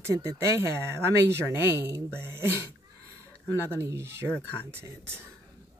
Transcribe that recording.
That they have. I may use your name, but I'm not going to use your content.